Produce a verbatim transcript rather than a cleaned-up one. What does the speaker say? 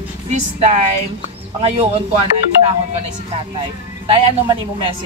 This time, pangayoon ko anay, unahon ko anay si tatay. Tay, ano man imo message?